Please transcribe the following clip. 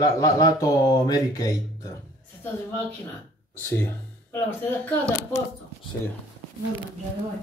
Lato Mary Kate. Sei stato in macchina? Sì. Quella portata a casa a posto. Sì. Non mangiare, vai.